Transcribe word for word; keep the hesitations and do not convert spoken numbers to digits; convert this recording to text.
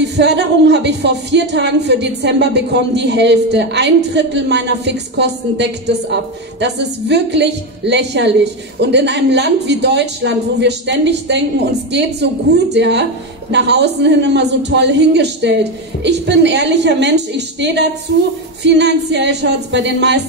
Die Förderung habe ich vor vier Tagen für Dezember bekommen, die Hälfte. Ein Drittel meiner Fixkosten deckt es ab. Das ist wirklich lächerlich. Und in einem Land wie Deutschland, wo wir ständig denken, uns geht so gut, ja, nach außen hin immer so toll hingestellt. Ich bin ein ehrlicher Mensch, ich stehe dazu. Finanziell schaut's bei den meisten